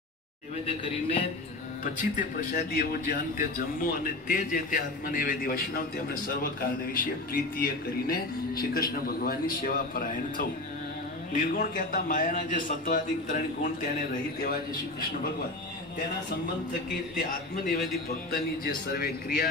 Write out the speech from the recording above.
નૈવેદ્ય કરીને પછી તે પ્રસાદી એવું જે અંતે જમવું અને તે જે તે આત્મનિવેદી વૈષ્ણવ તેમણે સર્વકાળને વિશે પ્રીતિએ કરીને શ્રી કૃષ્ણ ભગવાનની સેવા પરાયણ થવું. નિર્ગુણ કહેતા માયાના જે સત્વાદિક ત્રણ ગુણ તેને રહિત એવા જે શ્રી કૃષ્ણ ભગવાન, તેના સંબંધ થકી તે આત્મનિવેદી ભક્તની જે સર્વે ક્રિયા.